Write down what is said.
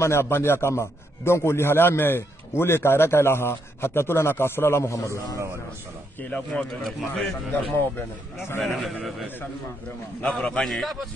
Mana bandiya kama. Donc o lihalaya mɛn o le k'a yɛrɛ ka la han hakɛto la na ka sala la Muhamadu. N'a fɔra k'an ye.